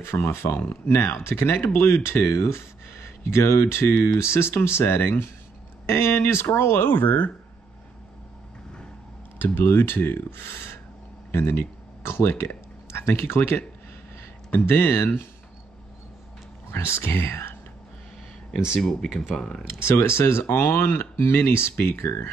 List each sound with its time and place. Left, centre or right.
0.1 s speech: left
9.6 s speech: left
14.5 s speech: left
16.7 s speech: left
18.8 s speech: centre
19.8 s speech: left